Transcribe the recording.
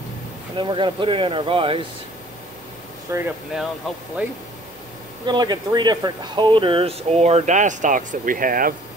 And then we're going to put it in our vise, straight up and down, hopefully. We're going to look at three different holders or die stocks that we have.